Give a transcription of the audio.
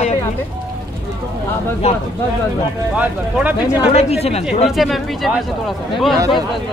हाँ बस बस बस बस बस थोड़ा पीछे, थोड़ा पीछे मैम, पीछे मैम, पीछे पीछे थोड़ा सा, बस बस बस।